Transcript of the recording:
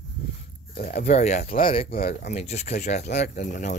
Very athletic, but I mean, just because you're athletic doesn't know.